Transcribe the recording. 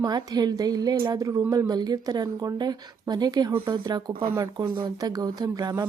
ಮಾತು ಹೇಳ್ದೆ ಇಲ್ಲೇ ಎಲ್ಲಾದರೂ ರೂಮಲ್ಲಿ ಮಲಗಿರ್ತಾರೆ ಅಂದ್ಕೊಂಡೆ, ಮನೆಗೆ ಹೊರಟೋದ್ರ ಕೋಪ ಮಾಡಿಕೊಂಡು ಅಂತ ಗೌತಮ್ ಡ್ರಾಮಾ.